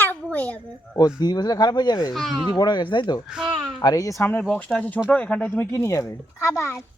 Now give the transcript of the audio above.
হয়ে যাবে। ও, দিদি বসলে খারাপ হয়ে যাবে? দিদি বড় হয়ে গেছে, তাই তো? হ্যাঁ। আর এই যে সামনের বক্সটা আছে ছোট, এখানটায় তুমি কি নিয়ে যাবে? খাবার।